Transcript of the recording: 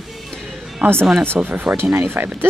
Also one that sold for $14.95. But this